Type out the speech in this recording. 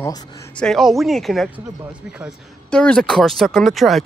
Off, saying, oh, we need to connect to the bus because there is a car stuck on the track.